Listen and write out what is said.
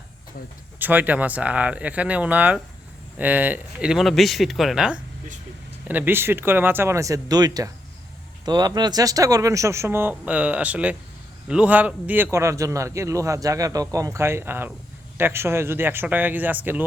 6টা মাচা। আর এখানে ওনার এটি মনে হয় 20 ফিট করে না, এখানে 20 ফিট করে মাচা বানাইছে দুইটা। তো আপনারা চেষ্টা করবেন সবসময় আসলে লোহার দিয়ে করার জন্য আর কি। লোহা জায়গাটাও কম খায় আর টেকসই হয়। যদি 100 টাকা কেজি আজকে লোহা।